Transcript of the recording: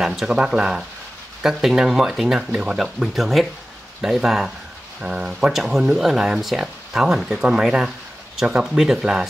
Làm cho các bác là các tính năng, mọi tính năng đều hoạt động bình thường hết. Đấy, và quan trọng hơn nữa là em sẽ tháo hẳn cái con máy ra cho các bác biết được là.